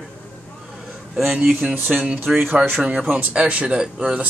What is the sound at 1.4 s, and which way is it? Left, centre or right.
Speech, right.